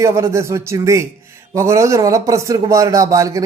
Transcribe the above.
యవ్వన దశ వచ్చింది. ఒకరోజు వనప్రస్థుని కుమారుడు ఆ బాలికని